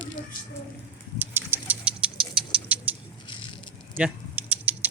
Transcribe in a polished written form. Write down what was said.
Gel.